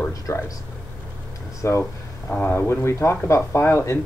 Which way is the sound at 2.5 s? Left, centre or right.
Left.